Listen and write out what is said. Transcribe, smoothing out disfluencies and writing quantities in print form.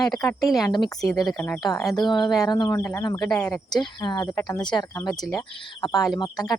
ആയിട്ട് കട്ടിയില്ലാണ്ട് മിക്സ് ചെയ്തെടുക്കണം കേട്ടോ. അത് വേറെ ഒന്നും കൊണ്ടല്ല, നമുക്ക് ഡയറക്റ്റ് അത് പെട്ടെന്ന് ചേർക്കാൻ പറ്റില്ല. ആ പാല് മൊത്തം.